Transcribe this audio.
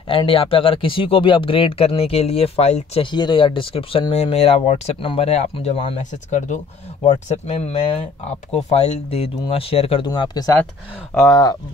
And यहाँ पे अगर किसी को भी अपग्रेड करने के लिए फ़ाइल चाहिए तो यार डिस्क्रिप्शन में मेरा व्हाट्सएप नंबर है, आप मुझे वहाँ मैसेज कर दो व्हाट्सएप में, मैं आपको फ़ाइल दे दूँगा, शेयर कर दूँगा आपके साथ।